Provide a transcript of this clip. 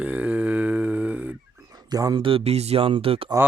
Yandı, biz yandık.